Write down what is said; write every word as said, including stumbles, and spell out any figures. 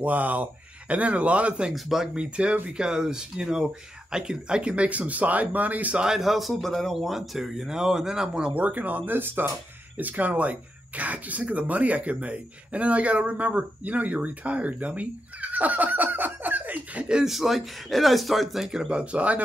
Wow. And then a lot of things bug me too, because, you know, I can, I can make some side money, side hustle, but I don't want to, you know. And then I'm, when I'm working on this stuff, it's kinda like, God, just think of the money I could make. And then I gotta remember, you know, you're retired, dummy. It's like, and I start thinking about, so I know.